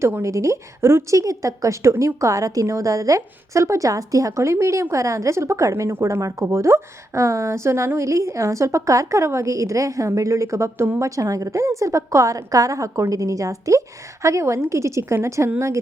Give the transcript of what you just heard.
ತೊಗೊಂಡಿದ್ದೀನಿ. ರುಚಿಗೆ ತಕ್ಕಷ್ಟು ನೀವು ಖಾರ ತಿನ್ನೋದಾದರೆ ಸ್ವಲ್ಪ ಜಾಸ್ತಿ ಹಾಕ್ಕೊಳ್ಳಿ, ಮೀಡಿಯಮ್ ಖಾರ ಅಂದರೆ ಸ್ವಲ್ಪ ಕಡಿಮೆನೂ ಕೂಡ ಮಾಡ್ಕೋಬೋದು. ಸೊ ನಾನು ಇಲ್ಲಿ ಸ್ವಲ್ಪ ಖಾರ ಖಾರವಾಗಿ ಇದ್ದರೆ ಬೆಳ್ಳುಳ್ಳಿ ಕಬಾಬ್ ತುಂಬ ಚೆನ್ನಾಗಿರುತ್ತೆ. ನಾನು ಸ್ವಲ್ಪ ಖಾರ ಖಾರ ಹಾಕ್ಕೊಂಡಿದ್ದೀನಿ ಜಾಸ್ತಿ. ಹಾಗೆ 1 kg ಚಿಕನ್ನ ಚೆನ್ನಾಗಿ.